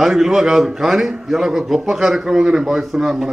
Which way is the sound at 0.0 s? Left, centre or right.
Centre.